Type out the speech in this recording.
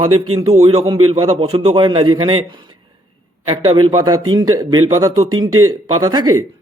মহাদেব কিন্তু ওই রকম বেলপাতা পছন্দ করেন না যেখানে একটা বেলপাতা, তিনটে বেলপাতা তো তিনটে পাতা থাকে।